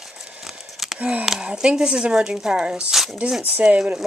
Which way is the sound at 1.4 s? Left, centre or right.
Right.